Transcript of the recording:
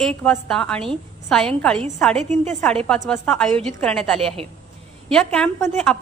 1 वाजता आणि सायंकाळी 3:30 ते 5:30 वाजता आयोजित करण्यात आले आहे. या कॅम्पमध्ये.